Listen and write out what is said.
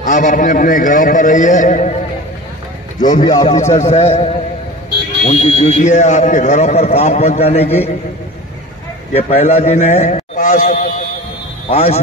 आप अपने अपने घरों पर रहिए। जो भी ऑफिसर्स है उनकी ड्यूटी है आपके घरों पर फॉर्म पहुंचाने की। ये पहला दिन है। पास 5।